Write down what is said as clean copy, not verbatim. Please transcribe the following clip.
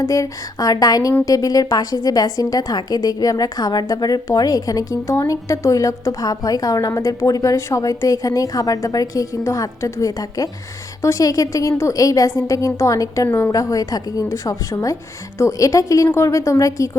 আমাদের ডাইনিং টেবিলের পাশে যে বেসিনটা থাকে, দেখবে আমরা খাবার দাবারের পরে এখানে কিন্তু অনেকটা তৈলাক্ত ভাব হয়, কারণ আমাদের পরিবারের সবাই তো এখানেই খাবার দাবার খেয়ে কিন্তু হাতটা ধুয়ে থাকে। তো সেই ক্ষেত্রে কিন্তু এই বেসিনটা কিন্তু অনেকটা নোংরা হয়ে থাকে কিন্তু সবসময়। তো এটা ক্লিন করবে তোমরা কি।